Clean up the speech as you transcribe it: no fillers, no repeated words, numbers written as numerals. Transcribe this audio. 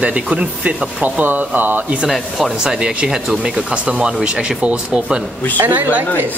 That they couldn't fit a proper Ethernet port inside. They actually had to make a custom one which actually folds open. Which and I like it.